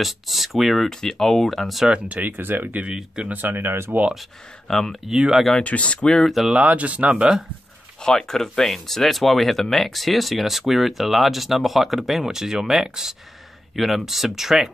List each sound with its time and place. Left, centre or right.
0.0 s speech: centre
1.9 s speech: right
2.9 s speech: centre
3.3 s speech: right
4.6 s speech: centre
5.0 s speech: centre
5.6 s speech: left
5.9 s speech: centre
6.5 s speech: right
8.0 s speech: centre